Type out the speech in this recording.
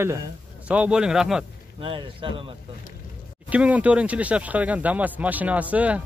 Sog' bo'ling, rahmat. Mayli, salomat bo'ling. 2014-yil ishlab chiqarilgan Damas mashinasi.